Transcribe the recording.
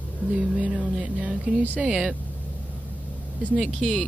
Zoom in on it now. Can you see it? Isn't it cute?